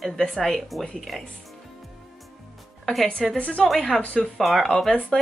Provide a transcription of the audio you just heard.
this out with you guys. Okay, so this is what we have so far. Obviously,